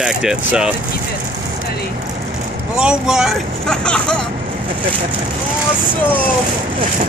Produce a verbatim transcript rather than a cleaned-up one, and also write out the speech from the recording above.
It, so. Yeah, keep it steady. Oh my! Awesome!